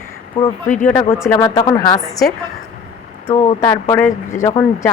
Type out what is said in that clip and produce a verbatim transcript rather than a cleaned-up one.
পুরো ভিডিওটা করছিলাম আর তখন হাসছে। তো তারপরে যখন।